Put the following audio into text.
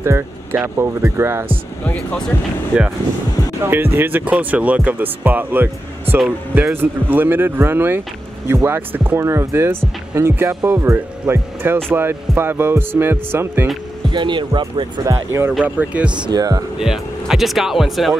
There, gap over the grass. You want to get closer? Yeah. Here's a closer look of the spot. Look, so there's limited runway. You wax the corner of this and you gap over it. Like tail slide, 5-0, Smith, something. You're gonna need a rub brick for that. You know what a rub brick is? Yeah. Yeah. I just got one, so now.